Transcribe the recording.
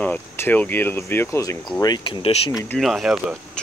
Tailgate of the vehicle is in great condition. You do not have a